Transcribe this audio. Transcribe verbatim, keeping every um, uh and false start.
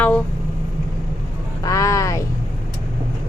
ไป